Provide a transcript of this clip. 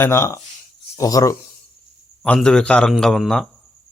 ఆయన ఒకరు అందవికారంగా ఉన్న.